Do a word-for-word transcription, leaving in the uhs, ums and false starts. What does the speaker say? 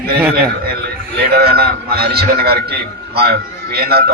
Leader అయిన మా హరీష్ గారికి మా విఎన్ఆర్.